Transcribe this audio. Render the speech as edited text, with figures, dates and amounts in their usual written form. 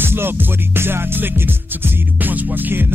Slug, but he died licking. Succeeded once, why can't